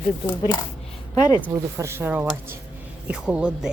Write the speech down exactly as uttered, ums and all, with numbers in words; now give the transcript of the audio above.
Добрі. Перець буду фарширувати і холодець.